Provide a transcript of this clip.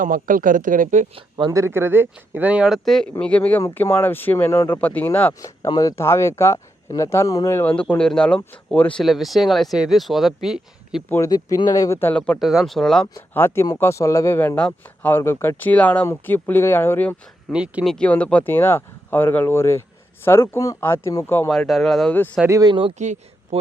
மக்கள் கருத்து கணிப்பு வந்திருக்கிறது. இதனை அடுத்து மிக மிக முக்கியமான விஷயம் என்னவென்று பார்த்தீங்கன்னா, நமது தவெக என்னத்தான் முன்னிலையில் வந்து கொண்டிருந்தாலும் ஒரு சில விஷயங்களை செய்து சொதப்பி இப்பொழுது பின்னடைவு தள்ளப்பட்டதுதான் சொல்லலாம். அதிமுக சொல்லவே வேண்டாம். அவர்கள் கட்சியிலான முக்கிய புள்ளிகளை அனைவரையும் நீக்கி நீக்கி வந்து பார்த்தீங்கன்னா அவர்கள் ஒரு சறுக்கும் அதிமுக மாறிட்டார்கள். அதாவது சரிவை நோக்கி.